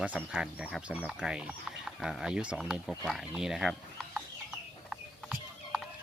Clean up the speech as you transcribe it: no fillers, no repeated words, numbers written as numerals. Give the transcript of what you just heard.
ว่าสำคัญนะครับสำหรับไก่อายุ 2 เดือนกว่าๆอย่างนี้นะครับ